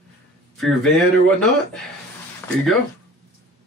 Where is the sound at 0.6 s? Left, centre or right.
Centre.